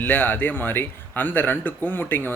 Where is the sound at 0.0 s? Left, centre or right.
Left.